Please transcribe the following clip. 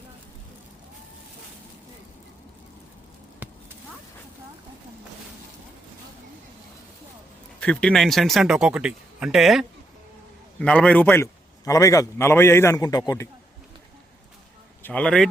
59 cents అంటే ఒక్కొక్కటి, అంటే 40 రూపాయలు, 40 కాదు 45 అనుకుంటా ఒక్కొక్కటి. చాలా రేట్.